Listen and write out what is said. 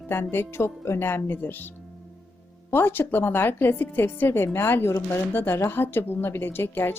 De çok önemlidir. Bu açıklamalar klasik tefsir ve meal yorumlarında da rahatça bulunabilecek.